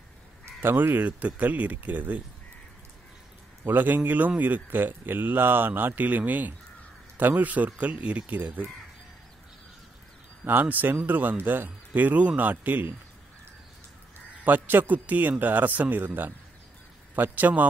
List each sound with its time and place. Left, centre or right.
0.6 s speech: right
3.6 s speech: right
10.4 s speech: right
14.4 s speech: right